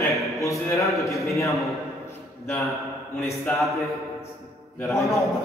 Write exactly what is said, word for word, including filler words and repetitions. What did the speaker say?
Ecco, considerando che veniamo da un'estate veramente...